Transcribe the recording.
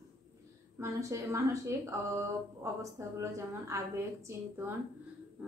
মানুষের মানসিক অবস্থাগুলো যেমন আবেগ, চিন্তন।